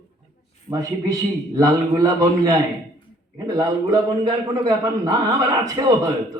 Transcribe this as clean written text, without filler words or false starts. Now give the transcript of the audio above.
মাসি পিসি লালগোলা বনগাঁয়। এখানে লালগোলা বনগাঁর কোনো ব্যাপার না, আবার আছেও হয়তো।